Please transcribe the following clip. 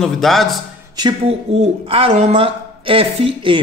Novidades, tipo o Aroma FM.